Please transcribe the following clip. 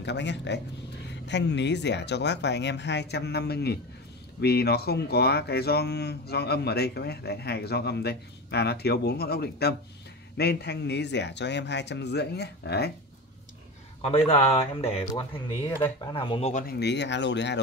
Các bác nhé. Đấy, thanh lý rẻ cho các bác và anh em 250.000. Vì nó không có cái gioăng âm ở đây các bác nhé. Đấy, hai cái gioăng âm đây và nó thiếu 4 con ốc định tâm, nên thanh lý rẻ cho em 250 nhé. Đấy. Còn bây giờ em để con thanh lý ở đây, bác nào muốn mua con thanh lý thì alo đến hai đầu.